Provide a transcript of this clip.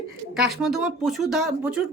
কাশ্মীর তোমার প্রচুর দাম, প্রচুর।